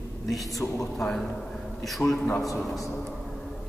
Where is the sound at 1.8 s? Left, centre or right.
Centre.